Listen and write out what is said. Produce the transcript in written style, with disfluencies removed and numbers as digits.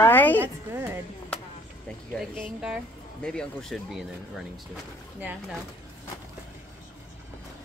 Right? That's good. Thank you guys. The Gengar. Maybe Uncle should be in the running still. Yeah, no.